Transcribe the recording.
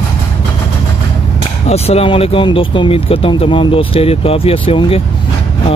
अस्सलाम वालेकुम दोस्तों, उम्मीद करता हूँ तमाम दोस्त खैरियत आफ़ियत से होंगे।